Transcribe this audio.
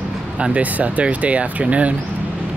On this Thursday afternoon.